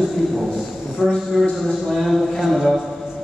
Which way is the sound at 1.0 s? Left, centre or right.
Centre.